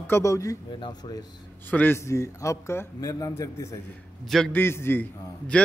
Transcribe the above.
आपका बाबू जी? मेरा नाम सुरेश। सुरेश जी, आपका? मेरा नाम जगदीश है जी। जगदीश जी। हाँ। जय।